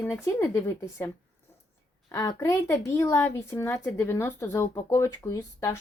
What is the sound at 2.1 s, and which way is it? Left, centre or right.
A woman's voice, centre.